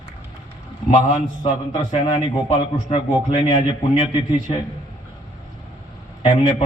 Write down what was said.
મહાન સ્વાતંત્ર્ય સેનાની ગોપાલકૃષ્ણ ગોખલેની આજે પુણ્યતિથિ છે, એમને પણ.